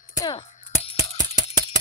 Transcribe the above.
Yeah.